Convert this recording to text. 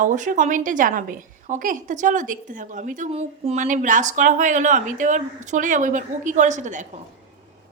অবশ্যই কমেন্টে জানাবে। ওকে, তো চলো দেখতে থাকো। আমি তো মুখ মানে ব্রাশ করা হয়ে গেলো, আমি তো এবার চলে যাবো। এবার ও কী করে সেটা দেখো।